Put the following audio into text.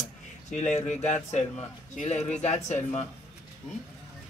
Je les regarde seulement. Je les regarde seulement.